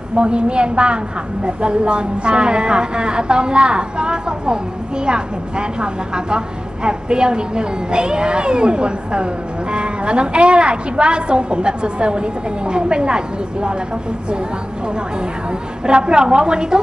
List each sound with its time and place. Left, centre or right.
0.1 s a woman's voice: right
15.8 s a woman's voice: right